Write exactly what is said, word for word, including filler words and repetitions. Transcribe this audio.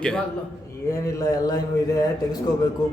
ಏನಿಲ್ಲ, ಎಲ್ಲ ಇನ್ನೂ ಇದೆ, ತೆಗೆಸ್ಕೋಬೇಕು.